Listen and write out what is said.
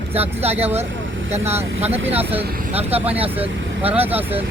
जागच्या जाग्यावर त्यांना खाणंपिणं असेल, नाश्ता पाणी असेल, फराळाचं असेल.